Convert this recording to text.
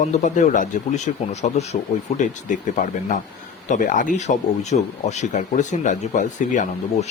বন্দ্যোপাধ্যায় ও রাজ্য পুলিশের কোনো সদস্য ওই ফুটেজ দেখতে পারবেন না। তবে আগেই সব অভিযোগ অস্বীকার করেছেন রাজ্যপাল সিভি আনন্দ বোস।